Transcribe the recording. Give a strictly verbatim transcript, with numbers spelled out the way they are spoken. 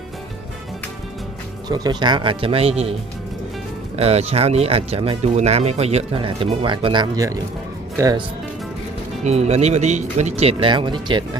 ช่วงเช้าๆอาจจะไม่ เอ่อเช้านี้อาจจะไม่ดูน้ำไม่ค่อยเยอะเท่าไหร่แต่เมื่อวานก็น้ำเยอะอยู่แต่ อืมวันนี้วันที่วันที่เจ็ดแล้ววันที่เจ็ดนะ